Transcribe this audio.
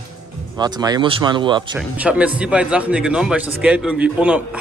Warte mal, hier muss ich mal in Ruhe abchecken. Ich habe mir jetzt die beiden Sachen hier genommen, weil ich das Gelb irgendwie